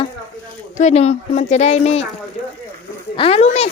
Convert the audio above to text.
ถ้วยหนึ่งมันจะได้ไม่ ลูกนี่